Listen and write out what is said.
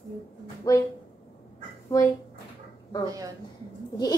Wait. Wait. Oh. Ayun.